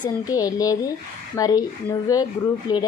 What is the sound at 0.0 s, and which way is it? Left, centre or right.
Speech, centre.